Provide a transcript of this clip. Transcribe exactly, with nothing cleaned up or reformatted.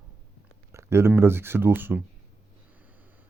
Bekleyelim biraz iksir de olsun.